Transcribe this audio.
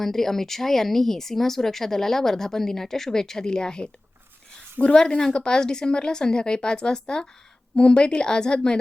मंत्री अमित शाह यांनीही सीमा सुरक्षा दलाला वर्धापन दिनाच्या शुभेच्छा दिल्या आहेत. गुरुवार दिनांक 5 डिसेंबरला संध्याकाळी 5 वाजता मुंबईतील आझाद मैदान.